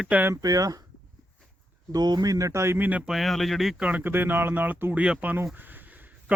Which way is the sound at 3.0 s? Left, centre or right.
Centre.